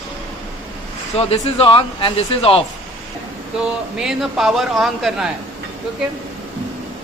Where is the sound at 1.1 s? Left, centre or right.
Left.